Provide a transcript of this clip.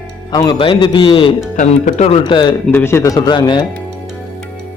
அவங்க பயந்து போய் தன் பெற்றோர்கள்ட்ட இந்த விஷயத்த சொல்கிறாங்க.